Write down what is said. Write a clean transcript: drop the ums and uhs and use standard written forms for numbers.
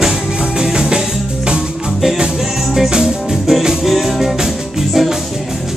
I can't dance, I can't dance if they give peace a chance.